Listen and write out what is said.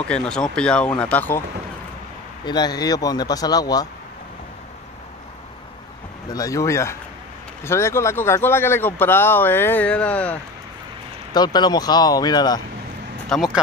Que nos hemos pillado un atajo. Era el río por donde pasa el agua de la lluvia. Y solo ya con la Coca-Cola que le he comprado, ¿eh? Era todo el pelo mojado, mírala. Estamos.